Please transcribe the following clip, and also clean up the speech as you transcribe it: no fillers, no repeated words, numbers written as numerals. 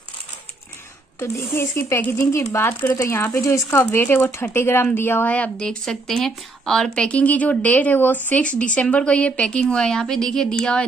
तो देखिए इसकी पैकेजिंग की बात करें तो यहाँ पे जो इसका वेट है वो 30 ग्राम दिया हुआ है, आप देख सकते हैं। और पैकिंग की जो डेट है वो 6 दिसंबर को ये पैकिंग हुआ है। यहाँ पे देखिए दिया हुआ है।